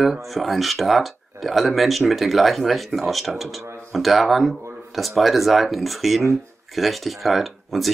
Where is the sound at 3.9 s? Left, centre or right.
Centre.